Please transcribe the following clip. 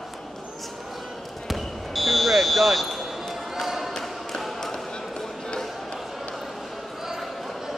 2 red, done.